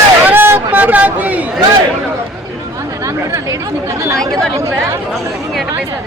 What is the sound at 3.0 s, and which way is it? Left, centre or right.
Chatter, right.